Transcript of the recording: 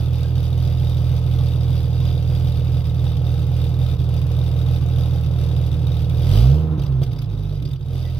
(no speech)